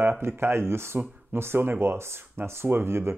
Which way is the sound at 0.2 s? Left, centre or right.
Right.